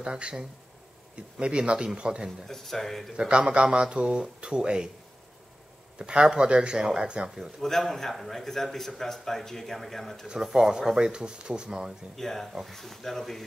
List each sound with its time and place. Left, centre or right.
0.0 s speech: centre
2.4 s a man's voice: centre
3.2 s speech: centre
5.9 s speech: centre
7.6 s a man's voice: centre
10.2 s speech: centre
12.2 s a man's voice: centre